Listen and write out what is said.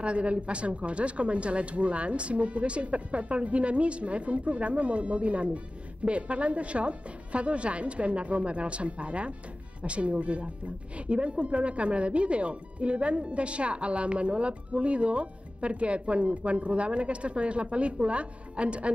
Darrere li passen coses com angelets volants, si m'ho poguessin, per dinamisme, fer un programa molt, molt dinàmic. Bé, parlant d'això, fa 2 anys vam anar a Roma a veure el Sant Pare, va ser inolvidable. I vam comprar una càmera de vídeo i li vam deixar a la Manola Pulido perquè quan rodaven aquestes noies la pel·lícula ens